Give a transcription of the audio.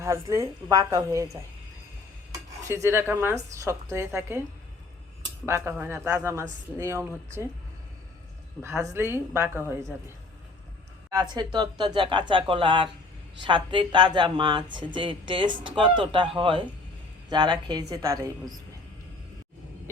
ভাজলে বাঁকা হয়ে যায়। ফ্রিজে রাখা মাছ শক্ত হয়ে থাকে, বাঁকা হয় না। তাজা মাছ নিয়ম হচ্ছে ভাজলেই বাঁকা হয়ে যাবে। গাছের তরতাজা কাঁচা কলার সাথে তাজা মাছ যে টেস্ট কতটা হয়, যারা খেয়েছে তারাই বুঝবে।